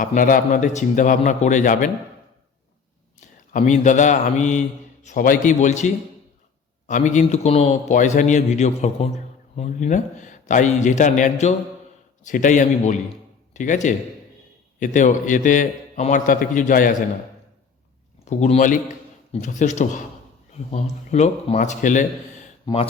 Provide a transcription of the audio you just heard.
আপনারা আপনাদের চিন্তাভাবনা করে যাবেন। আমি দাদা, আমি সবাইকেই বলছি, আমি কিন্তু কোনো পয়সা নিয়ে ভিডিও করি না, তাই যেটা ন্যায্য সেটাই আমি বলি, ঠিক আছে? এতে এতে আমার তাতে কিছু যায় আসে না। পুকুর মালিক যথেষ্ট ভালো লোক, মাছ খেলে মাছ।